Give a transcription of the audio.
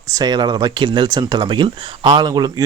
செயலாளர் வக்கீல் நெல்சன் தலைமையில் ஆலங்குளம்.